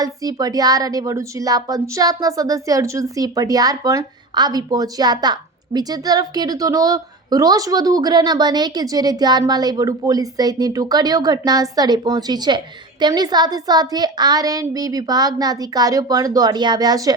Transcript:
સિંહ પઢિયાર અને વડુ જિલ્લા પંચાયતના સદસ્ય અર્જુનસિંહ પઢિયાર પણ આવી પહોંચ્યા હતા. બીજી તરફ ખેડૂતોનો રોષ વધુ ઉગ્ર ન બને કે જેને ધ્યાનમાં લઈ વડુ પોલીસ સહિતની ટુકડીઓ ઘટના સ્થળે પહોંચી છે. તેમની સાથે સાથે R&B વિભાગના અધિકારીઓ પણ દોડી આવ્યા છે.